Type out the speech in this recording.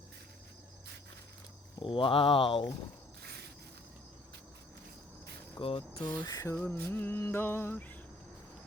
Wow, কত সুন্দর।